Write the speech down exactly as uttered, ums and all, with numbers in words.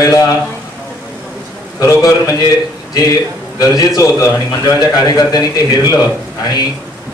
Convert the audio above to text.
खरोखर म्हणजे जे गरजेचं होतं आणि मंडळाच्या कार्यकर्त्यांनी ते हेरलं आणि.